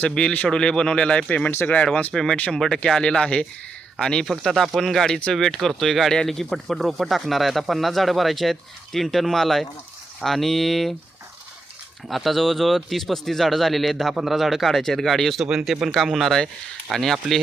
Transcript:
Bill schedule हे बनवलेलं आहे. पेमेंट सगळं ॲडव्हान्स पेमेंट 100% आलेलं आहे आणि फक्त आता आपण गाडीचं वेट करतोय. गाडी आली की पटपट रोपं टाकणार आहे. आता 50 झाडं भरायची आहेत, 3 टन माल आहे आणि आता जवळजवळ 30-35 झाडं झालेली आहेत. 10-15 झाडं काढायची आहेत. गाडी असतोपर्यंत ते पण काम होणार आहे आणि आपली.